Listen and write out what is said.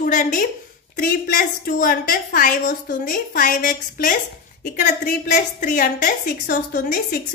చూడండి, 3 + 2 అంటే 5 వస్తుంది. 5x plus ఇక్కడ 3 + 3 అంటే 6 వస్తుంది. 6.